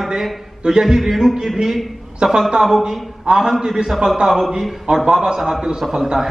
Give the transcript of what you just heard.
दे तो यही रेणु की भी सफलता होगी, आहंग की भी सफलता होगी और बाबा साहब की तो सफलता है।